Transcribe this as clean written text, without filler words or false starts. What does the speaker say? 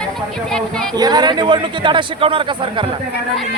येणाऱ्या निवडणुकीत धडा शिकवणार का सरकारला?